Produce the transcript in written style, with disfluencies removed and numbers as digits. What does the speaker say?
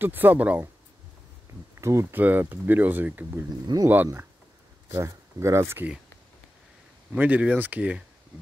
Тут собрал. Тут подберезовики были. Ну ладно. Это городские. Мы деревенские.